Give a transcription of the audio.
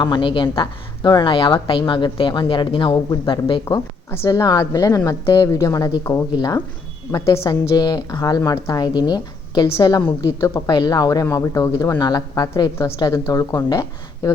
ಮನೆಗೆ ಅಂತ. ನೋಡೋಣ ಯಾವಾಗ ಟೈಮ್ ಆಗುತ್ತೆ, ಒಂದೆರಡು ದಿನ ಹೋಗ್ಬಿಟ್ಟು ಬರಬೇಕು. ಅಷ್ಟೆಲ್ಲ ಆದಮೇಲೆ ನಾನು ಮತ್ತೆ ವೀಡಿಯೋ ಮಾಡೋದಕ್ಕೆ ಹೋಗಿಲ್ಲ. ಮತ್ತು ಸಂಜೆ ಹಾಲು ಮಾಡ್ತಾಯಿದ್ದೀನಿ. ಕೆಲಸ ಎಲ್ಲ ಮುಗ್ದಿತ್ತು, ಪಾಪ ಎಲ್ಲ ಅವರೇ ಮಾಡಿಬಿಟ್ಟು ಹೋಗಿದ್ರು. ಒಂದು 4 ಪಾತ್ರೆ ಇತ್ತು ಅಷ್ಟೇ, ಅದನ್ನು ತೊಳ್ಕೊಂಡೆ. ಇವಾಗ.